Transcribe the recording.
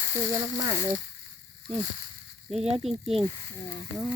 เยอะแยะมากๆเลย นี่ เยอะแยะจริงๆ